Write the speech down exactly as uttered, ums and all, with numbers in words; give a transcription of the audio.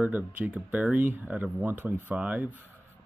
Of Jacob Berry out of one twenty-five.